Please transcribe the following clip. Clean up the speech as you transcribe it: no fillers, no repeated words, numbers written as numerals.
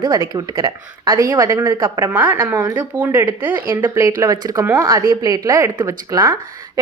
வதக்கி விட்டுக்கிறேன். அதையும் வதங்கினதுக்கப்புறமா நம்ம வந்து பூண்டு எடுத்து எந்த பிளேட்டில் வச்சுருக்கோமோ அதே பிளேட்டில் எடுத்து வச்சுக்கலாம்.